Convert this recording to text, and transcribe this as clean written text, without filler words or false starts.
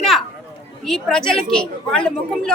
ఈ ప్రజలకి వాళ్ళ ముఖంలో.